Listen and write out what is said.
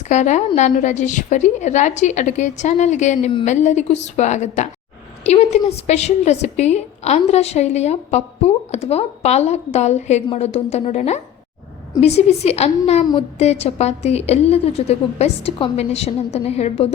ನಮಸ್ಕಾರ, ನಾನು ರಾಜೇಶ್ವರಿ. ರಾಜಿ ಅಡುಗೆ ಚಾನಲ್ಗೆ ನಿಮ್ಮೆಲ್ಲರಿಗೂ ಸ್ವಾಗತ. ಇವತ್ತಿನ ಸ್ಪೆಷಲ್ ರೆಸಿಪಿ ಆಂಧ್ರ ಶೈಲಿಯ ಪಪ್ಪು ಅಥವಾ ಪಾಲಕ್ ದಾಲ್ ಹೇಗೆ ಮಾಡೋದು ಅಂತ ನೋಡೋಣ. ಬಿಸಿ ಬಿಸಿ ಅನ್ನ, ಮುದ್ದೆ, ಚಪಾತಿ ಎಲ್ಲದರ ಜೊತೆಗೂ ಬೆಸ್ಟ್ ಕಾಂಬಿನೇಷನ್ ಅಂತಲೇ ಹೇಳ್ಬೋದು.